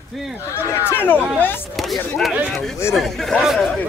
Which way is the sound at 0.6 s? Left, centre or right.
Left.